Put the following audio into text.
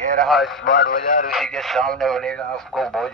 ये रहा स्मार्ट बाजार, उसी के सामने मिलेगा आपको।